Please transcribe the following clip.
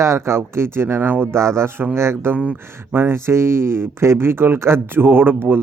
আর কাউকেই চেনে না। ও দাদার সঙ্গে একদম মানে সেই ফেভিকল কা জোড়।